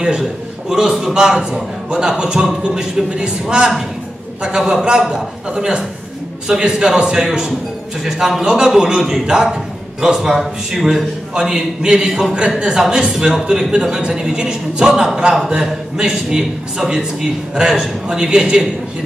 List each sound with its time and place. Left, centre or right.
0.0 s a man's voice: centre
11.3 s a man's voice: centre